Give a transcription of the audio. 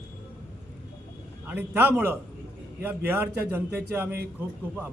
आणि त्यामुळं या बिहारच्या जनतेचे आम्ही खूप खूप.